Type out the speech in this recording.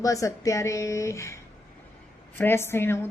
બસ અત્યારે ફ્રેશ થઈને હું.